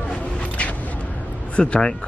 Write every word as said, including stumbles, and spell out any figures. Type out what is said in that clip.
It's a giant.